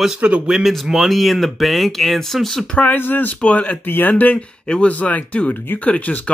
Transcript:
Was for the women's Money in the Bank and some surprises, but at the ending, it was like, dude, you could have just